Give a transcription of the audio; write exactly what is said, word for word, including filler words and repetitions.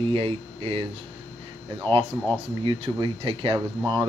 He is an awesome, awesome YouTuber. He take care of his monitor.